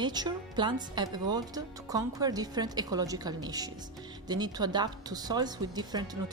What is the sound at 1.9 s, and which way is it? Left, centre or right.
Speech, centre.